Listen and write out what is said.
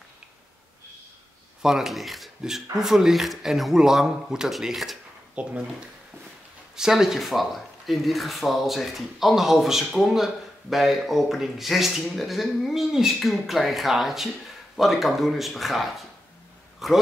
Van het licht. Dus hoeveel licht en hoe lang moet dat licht op mijn celletje vallen? In dit geval zegt hij 1,5 seconde bij opening 16. Dat is een minuscuul klein gaatje. Wat ik kan doen is mijn gaatje groter.